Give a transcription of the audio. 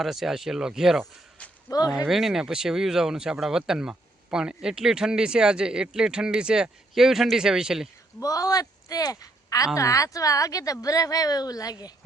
છે આ છેલ્લો ઘેરો વીણીને પછી વયું જવાનું છે આપણા વતનમાં. પણ એટલી ઠંડી છે આજે, એટલી ઠંડી છે. કેવી ઠંડી છે વૈશાલી? બહુ જ તે. આ તો હાથમાં વાગે તો બરફ આવ્યો એવું લાગે.